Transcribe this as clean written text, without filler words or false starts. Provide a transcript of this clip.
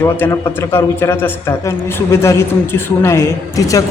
तेव्हा त्यांना पत्रकार विचारत असतात, तन्वी सुभेदार ही तुमची सून आहे, तिच्या.